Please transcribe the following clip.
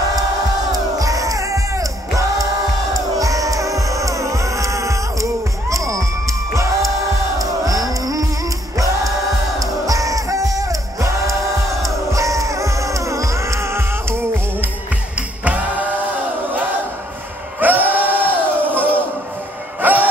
Come on.